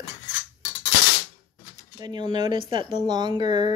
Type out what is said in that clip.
Then you'll notice that the longer